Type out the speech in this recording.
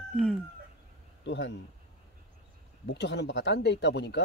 또한 목적하는 바가 딴 데 있다 보니까.